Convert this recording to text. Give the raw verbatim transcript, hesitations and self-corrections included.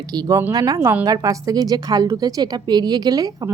কি গঙ্গা না, গঙ্গার পাশ থেকে যে খাল ঢুকেছে এটা পেরিয়ে গেলে।